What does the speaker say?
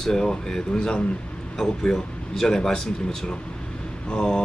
있어요. 예, 논산하고 부여 이전에 말씀드린 것처럼.